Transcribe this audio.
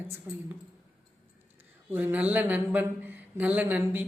Accept பண்ணிக்கணும். ஒரு நல்ல நண்பன், நல்ல நண்பி.